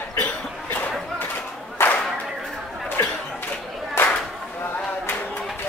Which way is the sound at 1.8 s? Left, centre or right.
Left.